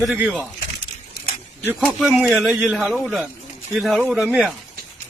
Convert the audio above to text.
မ့ၢ်တဂ့ၤဘၣ်. ယခွါကွဲမုာ်ယၤလၢယလဲၤဟးလၢအိၣ်ဒီး, ယလဲၤဟးလၢအိၣ်ဒီးမ့ၢ်ဧါ.